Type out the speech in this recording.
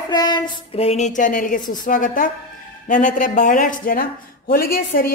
Friends, ಗೃಹಿಣಿ ಚಾನೆಲ್ಗೆ ಸುಸ್ವಾಗತ. ನನ್ನ ಹತ್ರ ಬಹಳಷ್ಟು ಜನ ಹೊಲಿಗೆ ಸರಿ.